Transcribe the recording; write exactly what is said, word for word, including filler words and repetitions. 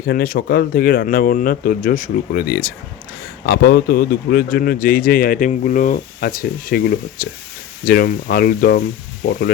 এখানে সকাল থেকে রান্নাবান্না তোড়জোড় শুরু করে দিয়েছে। আপাতত দুপুরের জন্য যেই যেই আইটেমগুলো আছে সেগুলো হচ্ছে, যেরকম আলুর দম, পটলের।